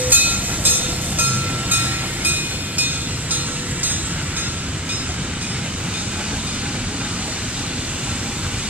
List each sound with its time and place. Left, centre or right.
0.0 s train: right